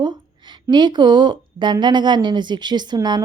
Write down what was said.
నీకు దండనగా నిన్ను శిక్షిస్తున్నాను.